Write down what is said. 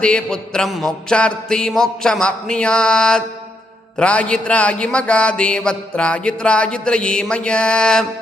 புத்திரம் மோக்ஷார்த்தி மோக்ஷமாப்னுயாத். த்ராயி த்ராயி Mahadeva த்ராயி த்ராயி த்ரயீமய.